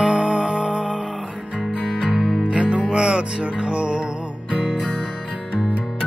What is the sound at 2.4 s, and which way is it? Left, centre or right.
Music, right.